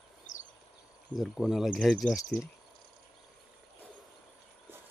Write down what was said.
जर कोणाला घ्यायचे असतील.